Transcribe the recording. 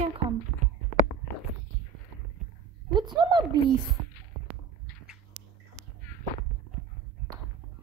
Լցնում է բիֆ։